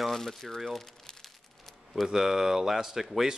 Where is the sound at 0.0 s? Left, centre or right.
Centre.